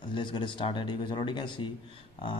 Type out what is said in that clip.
Let's get started. You guys already can see.